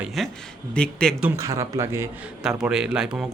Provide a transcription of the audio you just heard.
হ্যাঁ, দেখতে একদম খারাপ লাগে। তারপরে লাইপোমা।